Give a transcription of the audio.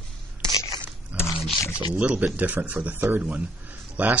It's a little bit different for the third one. Last